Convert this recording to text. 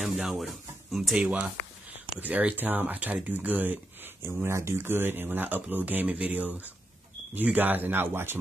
I'm done with them. I'm gonna tell you why. Because every time I try to do good, and when I do good, and when I upload gaming videos, you guys are not watching.